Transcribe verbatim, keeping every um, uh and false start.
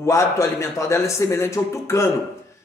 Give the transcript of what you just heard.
O hábito alimentar dela é semelhante ao tucano.